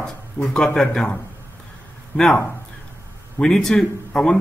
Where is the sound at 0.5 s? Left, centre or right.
Centre.